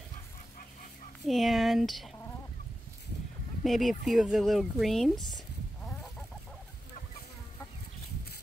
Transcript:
And maybe a few of the little greens.